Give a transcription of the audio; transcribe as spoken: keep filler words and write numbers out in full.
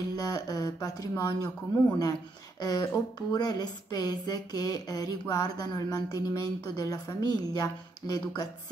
eh, patrimonio comune, eh, oppure le spese che eh, riguardano il mantenimento della famiglia, l'educazione.